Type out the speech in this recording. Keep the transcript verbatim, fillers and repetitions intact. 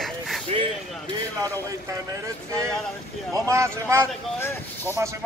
Bi, bi laurogeita hemeretzi, koma zenbat, koma zenbat.